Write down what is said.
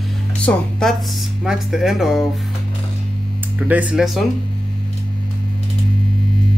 So that marks the end of today's lesson.